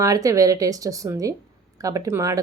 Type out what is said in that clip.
మాడితే వేరే టేస్ట్ వస్తుంది కాబట్టి.